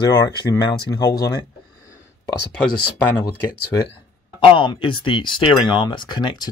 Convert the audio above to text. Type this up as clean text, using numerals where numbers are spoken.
There are actually mounting holes on it, but I suppose a spanner would get to it. Arm is the steering arm that's connected